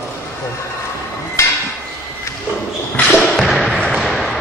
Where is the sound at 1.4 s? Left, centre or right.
Left.